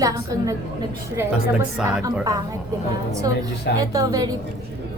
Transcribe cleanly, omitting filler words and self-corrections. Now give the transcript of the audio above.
Kang nag-shred. Tas nagsag Tapos parang ang or pangit, di ba? So, Oo, medyo saggy. ito very